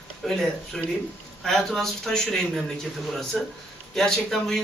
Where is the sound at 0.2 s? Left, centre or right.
Centre.